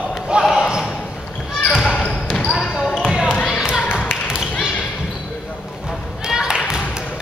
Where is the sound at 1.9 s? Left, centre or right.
Left.